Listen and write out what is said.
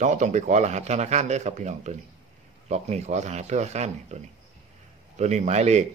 เราต้องไปขอรหัสธนาคารเด้อครับพี่น้อง ตัวนี้ ล็อกนี่ขอรหัสธนาคารนี่ ตัวนี้หมายเลข